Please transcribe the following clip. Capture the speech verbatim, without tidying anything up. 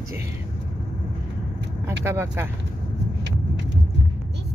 যে আঁকা বাঁকা।